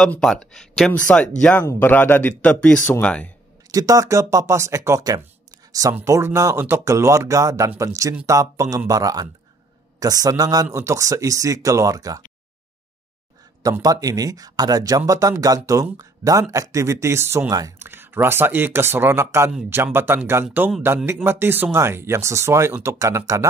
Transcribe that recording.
4. Campsite yang berada di tepi sungai. Kita ke Papas Eco Camp. Sempurna untuk keluarga dan pencinta pengembaraan. Kesenangan untuk seisi keluarga. Tempat ini ada jambatan gantung dan aktiviti sungai. Rasai keseronokan jambatan gantung dan nikmati sungai yang sesuai untuk kanak-kanak.